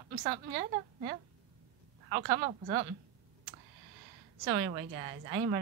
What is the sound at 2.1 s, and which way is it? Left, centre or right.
Speech, centre.